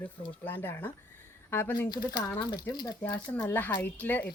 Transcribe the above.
ഒരു fruit plant ആണ്. അപ്പോൾ നിങ്ങൾക്കിത് കാണാൻ പറ്റും. ഇത് അത്യാവശ്യം നല്ല ഹൈറ്റിൽ.